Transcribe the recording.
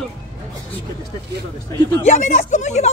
Que te estés quieto, te estoy Ya verás cómo lleva.